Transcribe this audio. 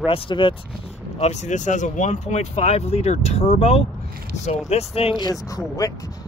Rest of it. Obviously this has a 1.5 liter turbo, so this thing is quick.